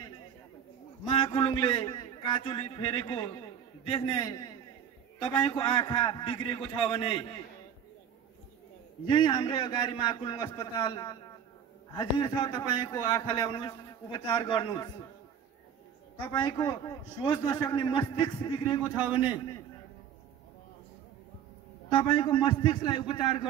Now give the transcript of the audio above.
महाकुलुङले काचुली फेरेको देख्ने तपाईँको आँखा बिग्रेको छ भने यही हाम्रै अगाडि महाकुलुङ अस्पताल हाजिर छ। तपाईँको आँखा ल्याउनुहोस्, उपचार गर्नुहोस्। तपाईँको सोच्न सक्ने मस्तिष्क बिग्रेको छ भने तपाईँको मस्तिष्कलाई उपचार।